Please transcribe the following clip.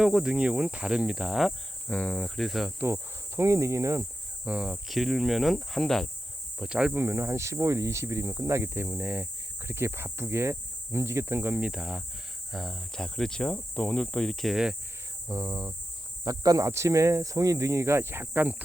하고 능이하고는 다릅니다. 그래서 또 송이 능이는 길면은 한 달, 뭐 짧으면은 한 15일, 20일이면 끝나기 때문에 그렇게 바쁘게 움직였던 겁니다. 자, 그렇죠. 또 오늘 또 이렇게 약간 아침에 송이 능이가 약간